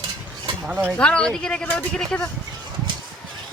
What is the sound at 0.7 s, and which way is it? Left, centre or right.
Speech, right.